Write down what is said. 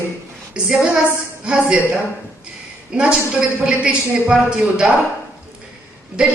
З'явилась газета, начебто від політичної партії «Удар», де